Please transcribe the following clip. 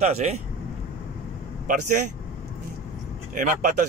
¿Eh? Parce. Hay más patas.